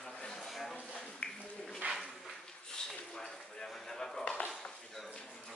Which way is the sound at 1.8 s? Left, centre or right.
Right.